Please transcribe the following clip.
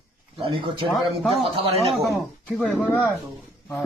গালি করছে, মুখ দিয়ে কথা বাড়াই না। কি করে করবে?